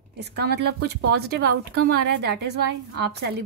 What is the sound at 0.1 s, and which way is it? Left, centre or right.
Speech, right.